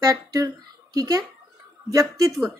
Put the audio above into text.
ठीक है। व्यक्तित्व।